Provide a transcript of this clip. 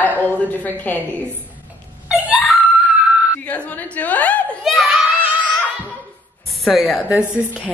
All the different candies. Yeah! Do you guys want to do it? Yeah! So yeah, there's this candy.